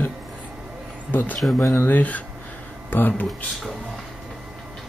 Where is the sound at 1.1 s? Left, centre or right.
Left.